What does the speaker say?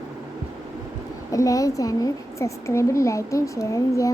എല്ലാവരും ചാനൽ സബ്സ്ക്രൈബും ലൈക്കും ഷെയറും ചെയ്യാൻ.